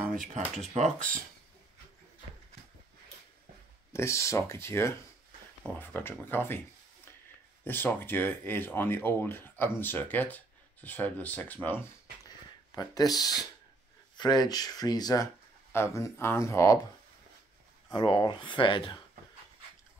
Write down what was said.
Damaged Patras box. This socket here, oh, I forgot to drink my coffee. This socket here is on the old oven circuit, so it's fed with a 6mm. But this fridge, freezer, oven and hob are all fed.